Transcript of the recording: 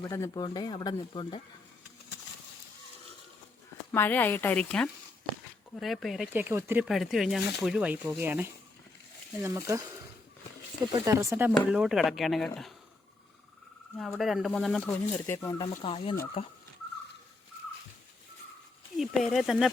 ഇവിടെ നിൽപ്പുണ്ട്, അവിടെ നിൽപ്പുണ്ട്. മഴയായിട്ടായിരിക്കാം കുറേ പേരയ്ക്കൊക്കെ ഒത്തിരി പഴുത്ത് കഴിഞ്ഞാൽ അങ്ങ് പുഴുവായി പോവുകയാണ്. ഇനി നമുക്ക് ഇപ്പോൾ ടെറസിന്റെ മുകളിലോട്ട് കിടക്കുകയാണ് കേട്ടോ. ഞാൻ അവിടെ 2-3 എണ്ണം പൊഞ്ഞ് നിർത്തിയപ്പോൾ നമുക്ക് ആയോ നോക്കാം. ഈ പേരെ തന്നെ.